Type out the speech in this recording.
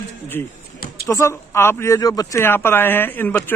जी। तो सर, आप ये जो बच्चे यहाँ पर आए हैं, इन बच्चों।